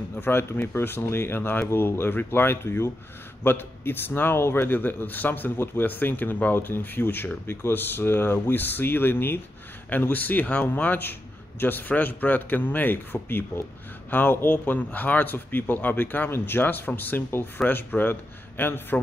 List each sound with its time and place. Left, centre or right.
0.2 s a man's voice: left